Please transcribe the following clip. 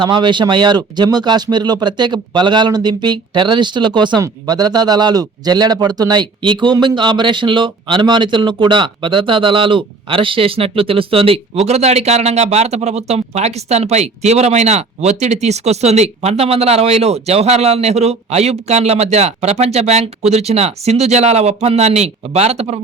సమావేశమయ్యారు. జమ్మూ కాశ్మీర్లో ప్రత్యేక బలగాలను దింపి టెర్రరిస్టుల కోసం భద్రతా దళాలు జల్లెడ పడుతున్నాయి. ఈ కూంబింగ్ ఆపరేషన్ లో అనుమానితులను కూడా భద్రతా దళాలు అరెస్ట్ చేసినట్లు తెలుస్తోంది. ఉగ్రదాడి కారణంగా భారత ప్రభుత్వం పాకిస్తాన్ పై తీవ్రమైన ఒత్తిడి తీసుకొస్తుంది. 1960లో జవహర్లాల్ నెహ్రూ, అయూబ్ ఖాన్ల మధ్య ప్రపంచ బ్యాంక్ కుదిర్చిన సింధు జలాల ఒప్పందాన్ని భారత